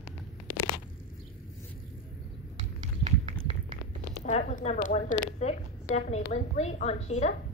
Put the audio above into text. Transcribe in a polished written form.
That was number 136, Stephanie Lindsley on Cheetah.